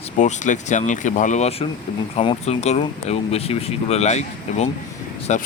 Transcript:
Sports lake চ্যানেলকে ভালোবাসুন এবং সমর্থন করুন এবং বেশি বেশি করে লাইক এবং।